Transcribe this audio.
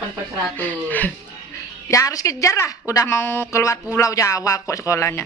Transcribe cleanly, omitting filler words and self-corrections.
Per 100. Ya harus kejar lah, udah mau keluar Pulau Jawa kok sekolahnya.